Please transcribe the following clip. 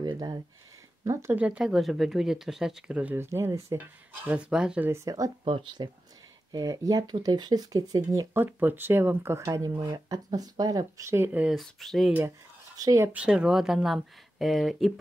Opowiadali. No to dlatego, żeby ludzie troszeczkę rozluźnili się, rozważyli się, odpoczli. Ja tutaj wszystkie te dni odpoczywam, kochani moi. Atmosfera sprzyja przyroda nam i.